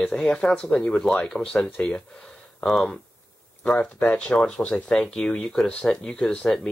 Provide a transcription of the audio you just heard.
And say, hey, I found something you would like. I'm gonna send it to you. Right off the bat, Sean, I just want to say thank you. You could have sent me.